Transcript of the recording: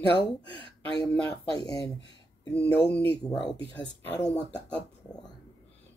No, I am not fighting no Negro because I don't want the uproar.